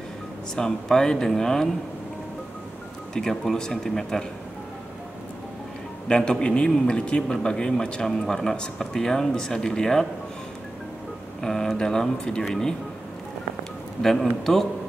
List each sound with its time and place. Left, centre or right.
0.6 s speech: centre
3.2 s speech: centre
6.0 s a man's voice: centre
11.4 s speech: centre
14.4 s speech: centre